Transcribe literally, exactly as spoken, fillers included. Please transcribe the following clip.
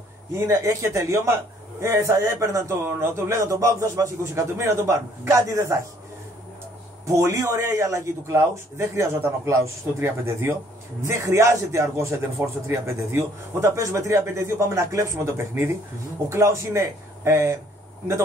Είναι, έχει τελείωμα, ε, θα έπαιρναν τον, τον λέγαν τον ΠΑΟΚ, δώσε μας είκοσι εκατομμύρια να τον πάρουμε. Mm. Κάτι δεν θα έχει. Πολύ ωραία η αλλαγή του Κλάους. Δεν χρειαζόταν ο Κλάους στο τρία πέντε δύο. Mm. Δεν χρειάζεται αργό σέντερφορ στο τρία πέντε δύο. Όταν παίζουμε τρία πέντε δύο πάμε να κλέψουμε το παιχνίδι. Mm. Ο Κλάους είναι ε, με το